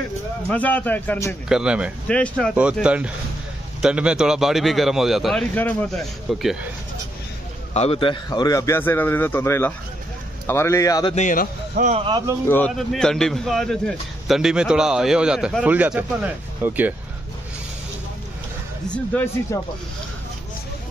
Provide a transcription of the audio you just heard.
मजा आता है करने में। करने में टेस्ट आता है। वो ठंड में थोड़ा बॉडी भी गर्म हो जाता है। बॉडी गर्म होता है। ಓಕೆ, ಆಗುತ್ತೆ. ಅವ್ರಿಗೆ ಅಭ್ಯಾಸ ಇರೋದ್ರಿಂದ ತೊಂದರೆ ಇಲ್ಲ. हमारे लिए ये आदत नहीं है ना। हाँ, आप लोगों को आदत नहीं है, ठंडी हम लोगों को आदत है। ठंडी में थोड़ा ये हो जाता है, फूल जाता है। चप्पल है। Okay. This is देसी चप्पल।